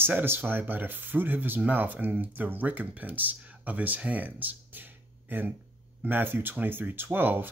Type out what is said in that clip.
Satisfied by the fruit of his mouth and the recompense of his hands. In Matthew 23:12,